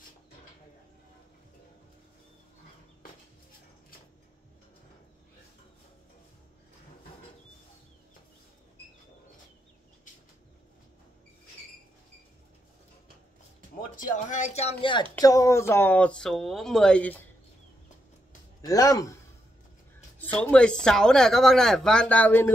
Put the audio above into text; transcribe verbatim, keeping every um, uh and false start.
Một triệu hai trăm nhá, cho giò số mười lăm. Số mười sáu này các bác này, Vanda Uyên.